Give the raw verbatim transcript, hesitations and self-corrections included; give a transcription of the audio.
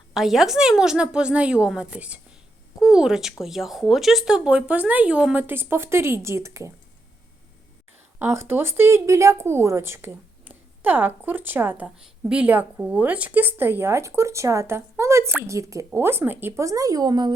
А як з нею можна познайомитись? Курочко, я хочу з тобою познайомитись, повторіть, дітки. А хто стоїть біля курочки? Так, курчата. Біля курочки стоять курчата. Молодці, дітки, ось ми і познайомились.